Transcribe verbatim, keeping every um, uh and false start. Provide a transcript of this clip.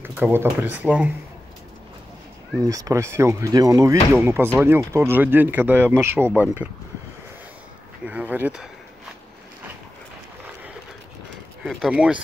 Кого-то прислал. Не спросил, где он увидел, но позвонил в тот же день, когда я нашел бампер. Говорит, это мой.